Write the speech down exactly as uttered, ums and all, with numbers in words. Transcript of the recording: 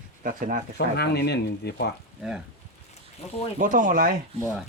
ลักษณะคล้ายๆ สองหางนี่เน้นนี่สิพ่อ เออ บ่ต้องอะไร บ่